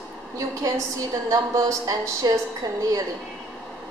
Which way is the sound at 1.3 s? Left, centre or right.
Right.